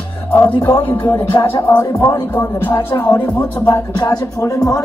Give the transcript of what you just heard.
어디 거긴 그래 가자 어리버리 건네 팔자 허리부터 발끝까지 풀린 머리.